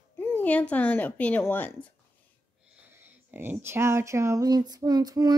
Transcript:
Yes, I know peanut ones. And ciao, ciao.